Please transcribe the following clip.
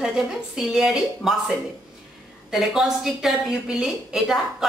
যাবে? সিলিয়ারি মাসেলে। তাহলে কনস্ট্রিক্টর পিউপিলি এটা।